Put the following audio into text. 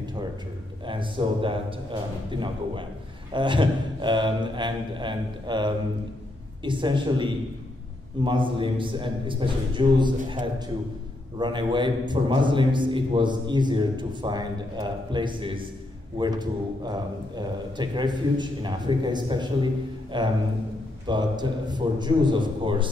Tortured, and so that did not go well. And essentially, Muslims and especially Jews had to run away. For Muslims, it was easier to find places where to take refuge, in Africa especially. But for Jews, of course,